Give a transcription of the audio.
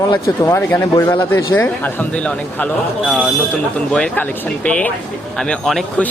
কেমন লাগছে তোমার এখানে বইমেলাতে এসে? আলহামদুলিল্লাহ অনেক ভালো। নতুন নতুন বইয়ের কালেকশন পেয়ে আমি অনেক খুশি।